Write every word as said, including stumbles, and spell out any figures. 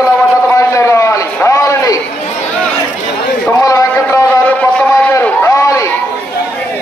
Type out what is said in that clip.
జత బయలుదేరి రావాలి, రావాలండి. తుమ్మల వెంకట్రావు గారు కొత్త మాజారు రావాలి.